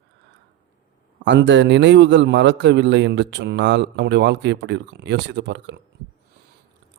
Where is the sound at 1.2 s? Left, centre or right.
Right.